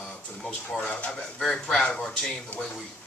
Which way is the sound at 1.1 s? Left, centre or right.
Centre.